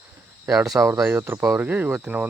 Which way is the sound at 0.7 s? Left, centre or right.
Right.